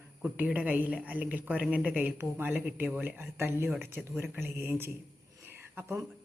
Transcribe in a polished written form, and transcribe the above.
കുട്ടിയുടെ കയ്യിൽ അല്ലെങ്കിൽ കുരങ്ങന്റെ കയ്യിൽ പൂമാല കിട്ടിയ പോലെ അത് തല്ലി ഉടച്ച് ദൂരെ കളയുകയും ചെയ്യും. അപ്പം.